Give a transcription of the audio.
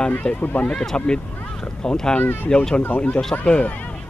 การเตะฟุตบอลนัดกระชับมิตรของทางเยาวชนของอินเตอร์ซ็อกเกอร์